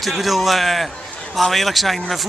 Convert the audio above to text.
Ik bedoel, laten we eerlijk zijn, we